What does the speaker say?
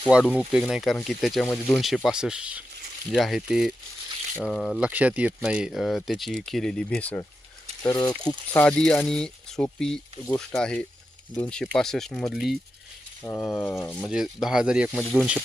वाढून उपयोग नाही, कारण की त्याच्यामध्ये 265 जे आहे ते लक्षात येत नाही त्याची केलेली भेसळ. तर खूप साधी आणि सोपी गोष्ट आहे. 265मधली म्हणजे 10,001मध्ये 200.